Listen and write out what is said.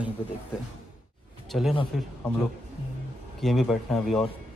यहीं पे देखते हैं। चले ना फिर हम लोग कि यहीं पे बैठना है अभी और।